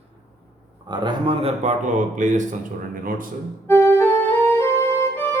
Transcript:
ఆ రెహమాన్ గారి పాటలో ప్లే చేస్తాను చూడండి నోట్స్.